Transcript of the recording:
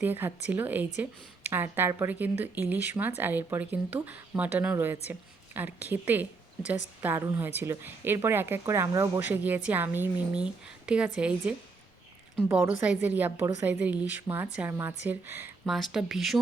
দিয়ে খাচ্ছিল এই যে। আর তারপরে কিন্তু ইলিশ মাছ, আর এরপরে কিন্তু মাটনও রয়েছে। আর খেতে জাস্ট দারুণ হয়েছিল। এরপরে এক এক করে আমরাও বসে গিয়েছি, আমি, মিমি, ঠিক আছে। এই যে বড় সাইজের, বড় সাইজের ইলিশ মাছ, আর মাছটা ভীষণ।